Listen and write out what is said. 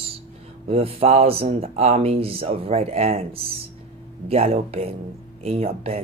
with 1,000 armies of red ants galloping in your bed.